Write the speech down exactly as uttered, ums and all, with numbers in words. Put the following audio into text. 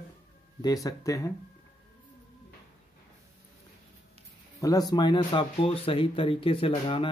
दे सकते हैं। Plus minus आपको सही तरीके से लगाना।